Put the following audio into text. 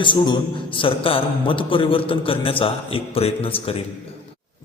सोडून सरकार मतपरिवर्तन करण्याचा एक प्रयत्नच करेल.